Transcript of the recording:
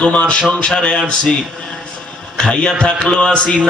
তোমার সংসারে আসছি, খাইয়া থাকলেও আসি।